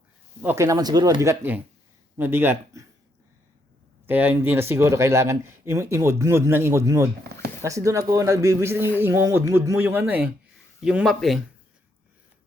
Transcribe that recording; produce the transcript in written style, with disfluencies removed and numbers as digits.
Okay naman siguro, mabigat eh. Mabigat. Kaya hindi na siguro kailangan ingudngod ng ingudngod. Kasi doon ako nagbibisit, ingungudngod mo yung ano eh. Yung map eh.